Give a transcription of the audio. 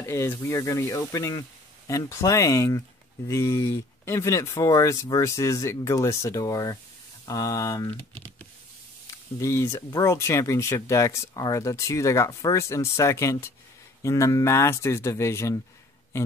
Is we are going to be opening and playing the Infinite Force versus Glissodor. These World Championship decks are the two that got first and second in the Masters division in